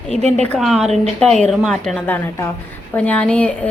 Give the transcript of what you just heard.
ഇതെന്റെ കാറിന്റെ ടയറ് മാറ്റണതാണ് കേട്ടോ. അപ്പോൾ ഞാൻ